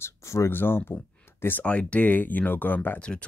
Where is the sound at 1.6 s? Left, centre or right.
Left.